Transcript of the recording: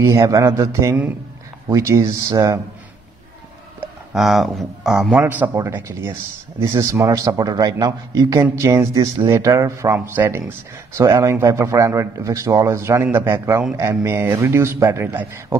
We have another thing which is Monad supported actually. Yes, this is Monad supported right now. You can change this later from settings. So allowing Viper for AndroidFX to always run in the background and may reduce battery life.